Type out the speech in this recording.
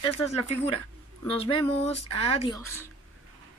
Esta es la figura. Nos vemos. Adiós.